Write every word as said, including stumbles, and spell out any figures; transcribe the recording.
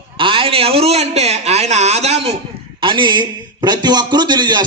ఆయన ఎవరు అంటే ఆయన ఆదాము అని ప్రతి ఒక్కరూ తెలియజేస్తారు.